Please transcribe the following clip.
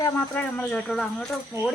മാത്രമേ നമ്മൾ കേട്ടുള്ളൂ. അങ്ങോട്ട് ഓടി.